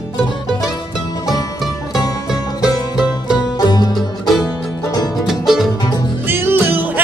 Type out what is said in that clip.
Little